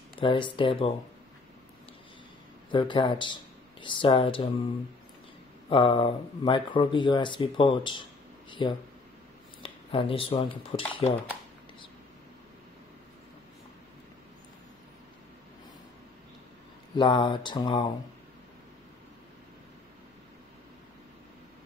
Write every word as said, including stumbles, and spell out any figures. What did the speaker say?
Very stable. Look at this side, um, uh, micro U S B port here, and this one can put here. La turn on.